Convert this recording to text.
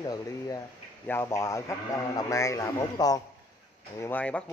Đường đi giao bò ở khách Đồng Nai là 4 con. Ngày mai bắt.